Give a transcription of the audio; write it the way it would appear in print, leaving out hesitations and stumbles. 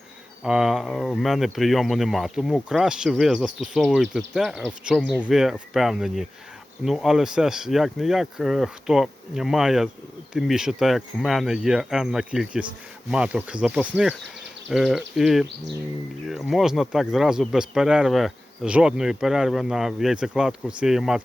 А в мене прийому нема. Тому краще ви застосовуєте те, в чому ви впевнені. Ну, але все ж, як не як, хто має, тим більше так як в мене є енна кількість маток запасних, і можна так зразу без перерви, жодної перерви на яйцекладку цієї матки.